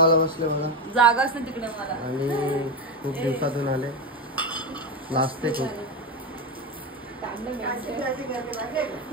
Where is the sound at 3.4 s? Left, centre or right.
Centre.